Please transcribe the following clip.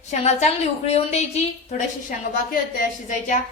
शेंगा चांगली उकळी येऊन द्यायची. थोड्याशी शेंगा बाकी होत्या शिजायच्या.